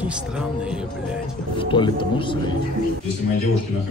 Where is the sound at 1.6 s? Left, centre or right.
Centre.